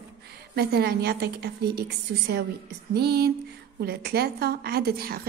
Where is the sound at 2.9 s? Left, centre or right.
Right.